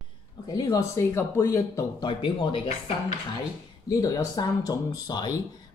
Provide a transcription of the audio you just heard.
OK，呢個四個杯一度代表我哋嘅身體，呢度有三種水。